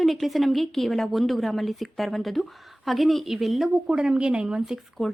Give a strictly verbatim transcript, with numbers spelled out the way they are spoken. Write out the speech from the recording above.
Necklace ನಮಗೆ ಕೇವಲ ಒಂದು ಗ್ರಾಮಲ್ಲಿ ಸಿಗ್ತಾ ಇರುವಂಥದ್ದು. ಹಾಗೆಯೇ ಇವೆಲ್ಲವೂ ಕೂಡ ನಮಗೆ nine one six gold.